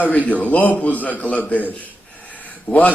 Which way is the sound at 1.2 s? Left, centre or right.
Left.